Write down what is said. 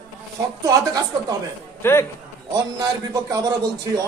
শক্ত হাতে কাজ করতে হবে। ঠিক। অন্যায়ের বিপক্ষে আবারও বলছি।